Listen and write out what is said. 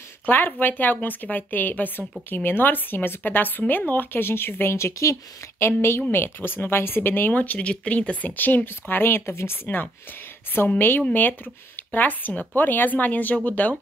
Claro, vai ter alguns que vai ser um pouquinho menor, sim, mas o pedaço menor que a gente vende aqui é meio metro. Você não vai receber nenhuma tira de 30 centímetros, 40, 25, não. São meio metro pra cima. Porém, as malhinhas de algodão,